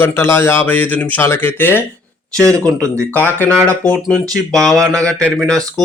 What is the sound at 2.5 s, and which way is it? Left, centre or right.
A man's voice, left.